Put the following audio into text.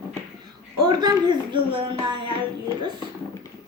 Oradan hızlılığını ayarlıyoruz.